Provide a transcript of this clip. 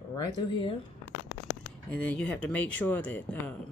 Right through here. And then you have to make sure that